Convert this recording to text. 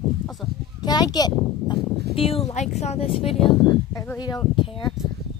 Also, can I get a few likes on this video? I really don't care.